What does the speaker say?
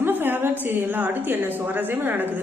நம்ம ஃபேவரட் சீரியல்ல அடுத்து என்ன சுவாரஸ்யமா நடக்குது?